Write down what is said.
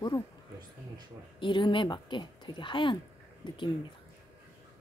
으로 이름에 맞게 되게 하얀 느낌입니다.